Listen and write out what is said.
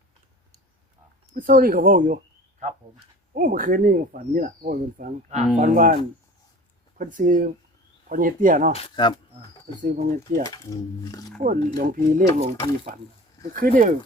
เมื่อเช้านี่ก็เว้าอยู่ ครับผม โอ้ เมื่อคืนนี่ก็ฝันนี่ล่ะ เว้าให้เพิ่นฟัง ฝันว่าเพิ่นชื่อพ่อใหญ่เตี้ยเนาะ ครับ เพิ่นชื่อพ่อใหญ่เตี้ย โอ้ หลวงพี่ เลขหลวงพี่ฝัน เมื่อคืนนี่